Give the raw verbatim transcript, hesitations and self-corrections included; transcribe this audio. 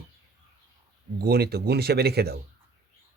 গুণিত, গুণ হিসেবে রেখে দাও।